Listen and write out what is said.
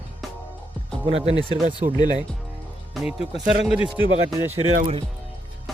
आपण आता निसर्गात सोडलेला आहे आणि तो कसा रंग दिसतोय बघा त्याच्या शरीरावर.